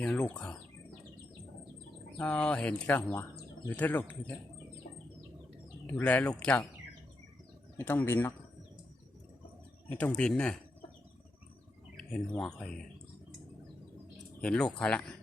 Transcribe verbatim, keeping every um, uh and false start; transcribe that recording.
เลี้ยงลูกเขา อ๋อเห็นแค่หัว อยู่เถอะลูกอยู่เถอะ ดูแลลูกเจ้า ไม่ต้องบินหรอก ไม่ต้องบินนะ เห็นหัวเขาอยู่ เห็นลูกเขาละ